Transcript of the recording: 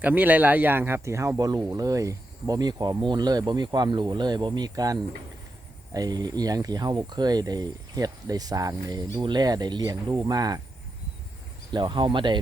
ก็มีหลายๆอย่างครับที่เฮาบ่รู้เลยบ่มีข้อมูลเลยบ่มีความรู้เลยบ่มีการ ไอ้อิหยังที่เฮาเคยได้เฮ็ดได้สร้างได้ดูแลได้เลี้ยงดูมา แล้วเฮามาได้